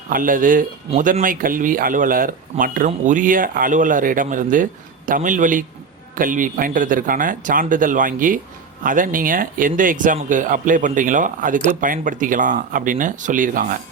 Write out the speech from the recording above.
அல்லது முதன்மை கல்வி அலுவலர் மற்றும் உரிய அலுவலரிடமிருந்து தமிழ் வழி கல்வி பயின்றதற்கான சான்றிதழ் வாங்கி அதை நீங்கள் எந்த எக்ஸாமுக்கு அப்ளை பண்ணுறீங்களோ அதுக்கு பயன்படுத்திக்கலாம் அப்படின்னு சொல்லியிருக்காங்க.